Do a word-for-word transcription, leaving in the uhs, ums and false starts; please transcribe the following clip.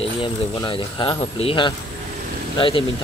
Anh em dùng con này thì khá hợp lý ha. Đây thì mình.